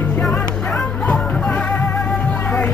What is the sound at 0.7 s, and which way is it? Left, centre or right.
Music, centre.